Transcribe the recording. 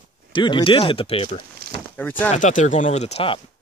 Dude, you did hit the paper. Every time. I thought they were going over the top.